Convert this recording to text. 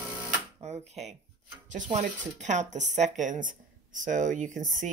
Okay, just wanted to count the seconds so you can see.